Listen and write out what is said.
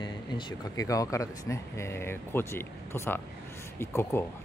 遠州掛川からですね、高知土佐一国を。